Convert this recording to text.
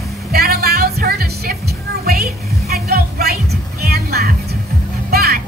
That allows her to shift her weight and go right and left. But